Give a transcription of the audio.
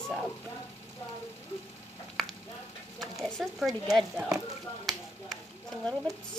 Up. This is pretty good though. It's a little bit